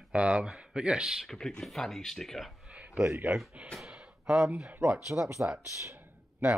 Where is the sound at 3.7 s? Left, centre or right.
Centre.